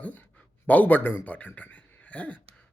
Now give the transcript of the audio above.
బాగుపడడం important అని.